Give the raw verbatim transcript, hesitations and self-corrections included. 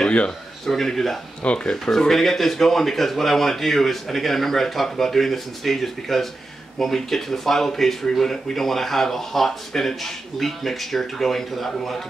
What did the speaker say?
Yeah. So we're gonna do that. Okay, perfect. So we're gonna get this going because what I wanna do is, and again, I remember I talked about doing this in stages because when we get to the phyllo pastry, we don't, we don't wanna have a hot spinach leek mixture to go into that. We want it to